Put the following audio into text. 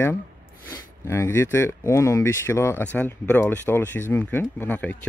Ham где-то 10-15 kilo asal bir olishda olishingiz mumkin. Bunaqa ikki.